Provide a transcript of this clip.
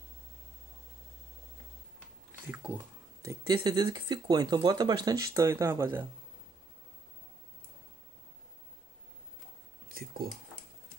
Ficou. Tem que ter certeza que ficou. Então bota bastante estanho, tá, rapaziada? Ficou.